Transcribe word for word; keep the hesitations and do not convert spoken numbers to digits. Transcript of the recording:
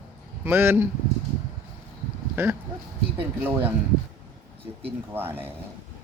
หมื่น ที่เป็นกิโลอย่าง เสียตินเขาว่าแหละ